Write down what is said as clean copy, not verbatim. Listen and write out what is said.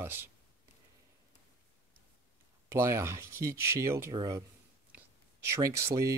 Apply a heat shield or a shrink sleeve.